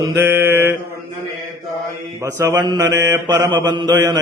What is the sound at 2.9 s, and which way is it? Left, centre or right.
Mantra, right.